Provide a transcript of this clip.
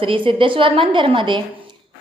श्री सिद्धेश्वर मंदिरमध्ये.